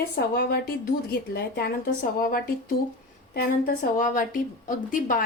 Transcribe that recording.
1.25 वाटी दूध घेतलं आहे, त्यानंतर 1.25 वाटी तूप, त्यानंतर 1.25 वाटी अगदी.